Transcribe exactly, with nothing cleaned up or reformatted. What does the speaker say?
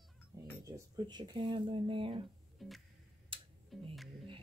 And you just put your candle in there. And you